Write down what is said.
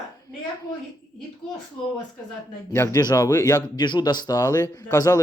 Ніякого гидкого слова сказати на Як діжа, ви як діжу достали, казали.